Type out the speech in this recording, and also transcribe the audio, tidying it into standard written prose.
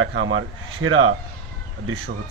দেখা আমার সেরা দৃশ্য হচ্ছে।